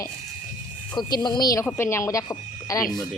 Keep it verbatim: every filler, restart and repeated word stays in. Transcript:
เขากินบักมี่แล้วเขาเป็นหยังบ่จักเขาอันนั้น อิ่มหมด.